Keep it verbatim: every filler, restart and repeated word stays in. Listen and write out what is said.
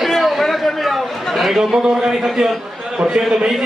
Con poca organización. Por cierto, me dicen.